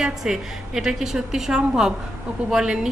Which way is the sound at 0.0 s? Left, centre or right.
Centre.